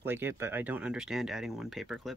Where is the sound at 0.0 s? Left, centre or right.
Centre.